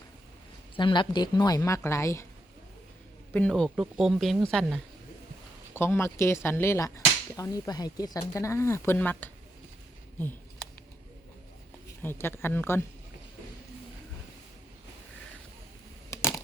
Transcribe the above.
สำหรับเด็กน้อยมักหลาย เป็นโอกลูกอมเป็นจั่งซั้นน่ะ ของมักเจสันเลยล่ะ จะเอานี่ไปให้เจสันกันนะ เพิ่นมัก นี่ ให้จักอันก่อน